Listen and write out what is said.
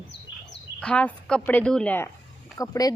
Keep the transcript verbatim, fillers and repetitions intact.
खास कपडे धुल्या कपडे.